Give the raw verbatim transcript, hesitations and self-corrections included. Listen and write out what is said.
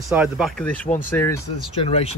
Side the back of this one series, this generation.